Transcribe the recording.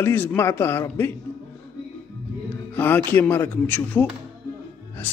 بما عطاه ربي. ها كيما راكم تشوفوا.